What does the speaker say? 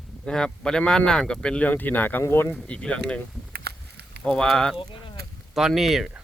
นะครับ ปริมาณน้ำก็เป็นเรื่องที่น่ากังวลอีกเรื่องหนึ่ง เพราะว่า ตอนนี้